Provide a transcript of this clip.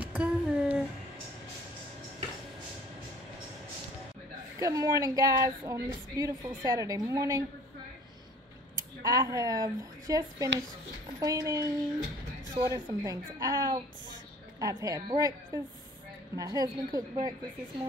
Good. Good morning, guys, on this beautiful Saturday morning. I have just finished cleaning, sorting some things out. I've had breakfast. My husband cooked breakfast this morning.